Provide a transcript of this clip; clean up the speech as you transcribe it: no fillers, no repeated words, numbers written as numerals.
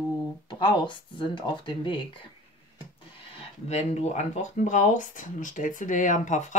Brauchst, sind auf dem Weg. Wenn du Antworten brauchst, dann stellst du dir ja ein paar Fragen.